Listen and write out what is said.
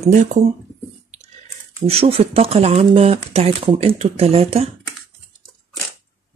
ناكم نشوف الطاقة العامة بتاعتكم انتوا التلاتة.